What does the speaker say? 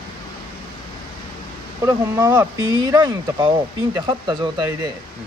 これほんまは P ラインとかをピンって張った状態で。